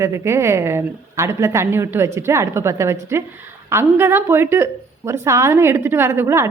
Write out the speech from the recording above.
அதுக்கு அடுப்பில் தண்ணி விட்டு வச்சுட்டு அடுப்பை பற்ற வச்சுட்டு அங்கே தான் போயிட்டு ஒரு சாதனம் எடுத்துகிட்டு வரதுக்குள்ளே.